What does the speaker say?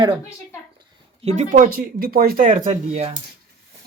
Madam, ही दीपावलीची तयार चालली या.